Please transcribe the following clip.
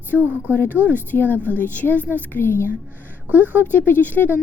Цього коридору стояла величезна скриня. Коли хлопці підійшли до